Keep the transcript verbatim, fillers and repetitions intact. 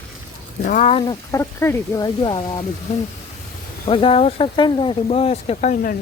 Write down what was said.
ને આને ખરખડી કહેવાય. જો આવે આ બધું વધારે વરસાદ થાય ને તો બસ કે કંઈ ના.